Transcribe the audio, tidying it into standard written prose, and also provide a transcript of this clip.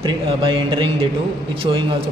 By entering the 2, it's showing also.